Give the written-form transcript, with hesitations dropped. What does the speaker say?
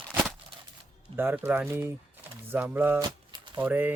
Dark राणी, जांभळा, orange.